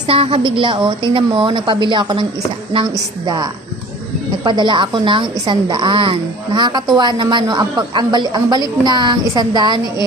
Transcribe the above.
Nakakabigla oh, tingnan mo, nagpabili ako ng isda. Nagpadala ako ng 100. Nakakatuwa naman no, ang balik ng 100.